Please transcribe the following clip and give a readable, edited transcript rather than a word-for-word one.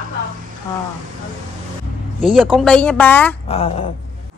Vậy giờ con đi nha ba. Ờ.